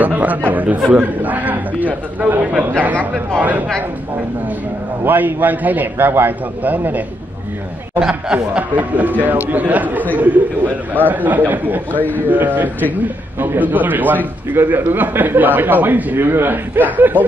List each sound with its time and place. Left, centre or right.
0.0 s a man's voice: right
5.0 s a man's voice: right
8.0 s speech: centre
8.7 s a man's voice: right
11.9 s a man's voice: left
12.3 s a man's voice: right
16.3 s a man's voice: right